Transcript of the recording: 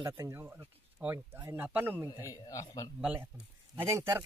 Datang, oh, en hapanum ing tar. Bale hapanum. Ajañ tar.